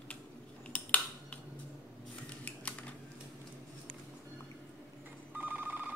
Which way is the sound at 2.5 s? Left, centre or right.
Centre.